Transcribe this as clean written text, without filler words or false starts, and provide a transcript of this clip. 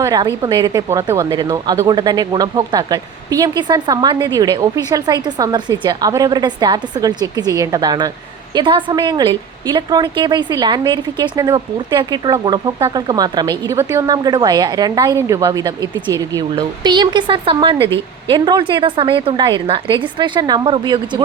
ഒരറിയിപ്പ് നേരത്തെ പുറത്തു വന്നിരുന്നു. അതുകൊണ്ട് തന്നെ ഗുണഭോക്താക്കൾ PM Kisan Samman നിധിയുടെ ഒഫീഷ്യൽ സൈറ്റ് സന്ദർശിച്ച് അവരവരുടെ സ്റ്റാറ്റസുകൾ ചെക്ക് ചെയ്യേണ്ടതാണ്. യഥാസമയങ്ങളിൽ electronic KYC, land verification എന്നിവ പൂർത്തിയാക്കിയിട്ടുള്ള ഗുണഭോക്താക്കൾക്ക് മാത്രമേ 21-ാം ഗഡുവായ 2000 രൂപ വീതം എത്തിച്ചേരുകയുള്ളൂ. PM Kisan Samman Nidhi enrol ചെയ്ത സമയത്തുണ്ടായിരുന്ന രജിസ്ട്രേഷൻ നമ്പർ ഉപയോഗിച്ച്.